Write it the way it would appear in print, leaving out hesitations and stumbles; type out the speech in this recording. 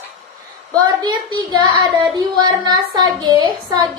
Bordir 3 ada di warna sage.